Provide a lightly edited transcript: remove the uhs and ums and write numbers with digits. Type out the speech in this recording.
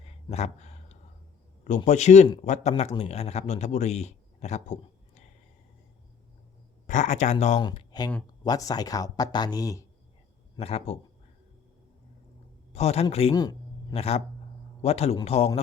นะครับ หลวงพ่อชื่นวัดตำหนักเหนือนะครับนนทบุรีนะครับผม พระอาจารย์นองแห่งวัดสายขาวปัตตานี นะครับผม พ่อท่านคลิ้งนะครับ วัดถลุงทองน